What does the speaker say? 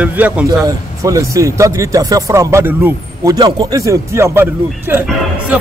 Viens comme ça. Faut laisser. Toi, tu as fait froid en bas de l'eau. On dit encore, et c'est un petit en bas de l'eau. Tiens, c'est.